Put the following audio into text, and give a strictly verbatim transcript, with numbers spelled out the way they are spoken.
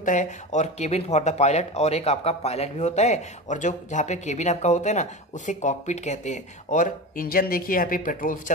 होता है और cabin for the pilot, और एक आपका पायलट भी होता है। और जो जहाँ पे केबिन आपका होता है ना उसे कॉकपिट कहते हैं। और इंजन देखिए यहाँ पे पेट्रोल से।